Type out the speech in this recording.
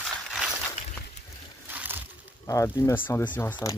A dimensão desse roçado.